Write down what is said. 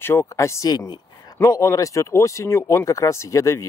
Осенний. Но он растет осенью, он как раз ядовит.